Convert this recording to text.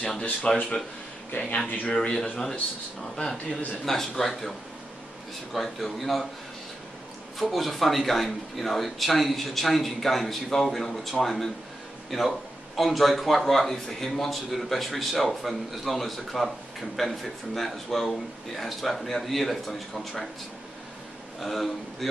Undisclosed, but getting Andy Drury in as well, it's not a bad deal, is it? No, it's a great deal. It's a great deal. You know, football's a funny game. You know, it's a changing game. It's evolving all the time, and you know, Andre, quite rightly for him, wants to do the best for himself, and as long as the club can benefit from that as well, it has to happen. He had a year left on his contract. The